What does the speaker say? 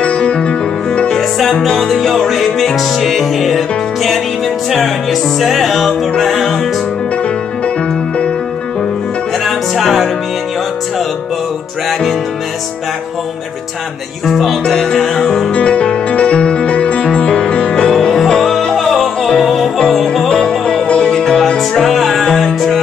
Yes, I know that you're a big ship, you can't even turn yourself around. And I'm tired of being your tugboat, dragging the mess back home every time that you fall down. Oh, oh, oh, oh, oh, oh, you know I've tried.